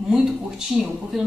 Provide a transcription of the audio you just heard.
Muito curtinho, porque não